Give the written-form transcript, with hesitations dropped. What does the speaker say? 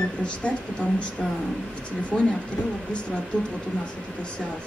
Прочитать, потому что в телефоне открыла быстро. Тут вот у нас вот эта вся.